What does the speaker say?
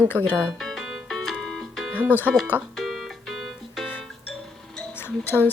성격이라 한번 사볼까?